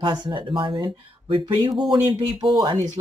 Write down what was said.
person at the moment. We're pre-warning people, and it's